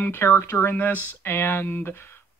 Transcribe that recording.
Character in this, and